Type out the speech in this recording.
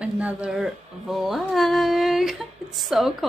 Another vlog. It's so cold.